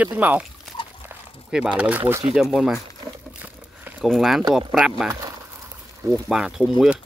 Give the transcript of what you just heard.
តិចមក OK បាទឥឡូវពោជីចាំបងបាទកងឡានតប្រាប់បាទអូបាទធំមួយ។